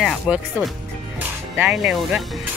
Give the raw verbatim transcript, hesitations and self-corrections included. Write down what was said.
เนี่ย work สุด ได้เร็วด้วย